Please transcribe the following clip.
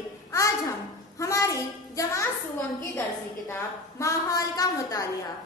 आज हम हमारी जमात सुवम की दरसी किताब माहौल का मुतालिया।